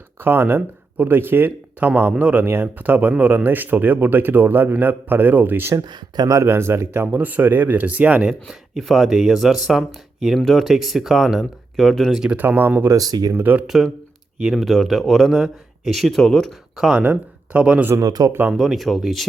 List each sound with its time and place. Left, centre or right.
0.2 s a man's voice: right
5.7 s speech: right
6.4 s speech: right
8.3 s speech: centre
12.4 s speech: right
13.0 s speech: right
13.3 s speech: right
13.7 s speech: centre
16.7 s speech: centre
17.0 s speech: right
17.9 s speech: right
18.5 s speech: centre